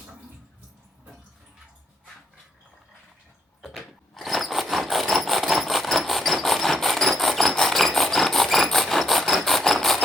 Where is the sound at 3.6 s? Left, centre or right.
Centre.